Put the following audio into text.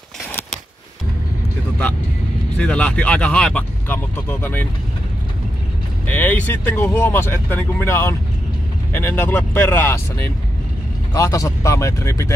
Ja siitä lähti aika haipakkaa, mutta ei sitten kun huomas, että niin kun minä en enää tule perässä, niin 200 metriä.